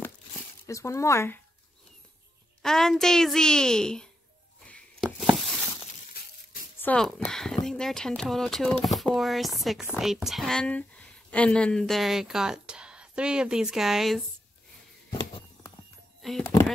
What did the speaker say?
There's one more. And Daisy! So, I think there are 10 total. 2, 4, 6, 8, 10. And then they got 3 of these guys. Are